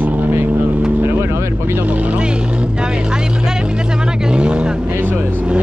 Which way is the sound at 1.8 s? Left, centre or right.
Right.